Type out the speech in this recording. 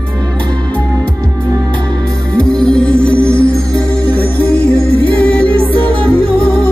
Какие трели соловьев.